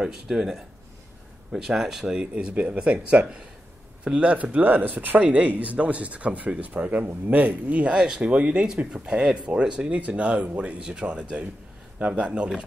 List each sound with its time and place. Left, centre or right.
0.0 s speech: centre
2.1 s speech: right